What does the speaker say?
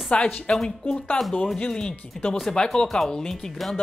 Site é um encurtador de link. Então você vai colocar o link grandão.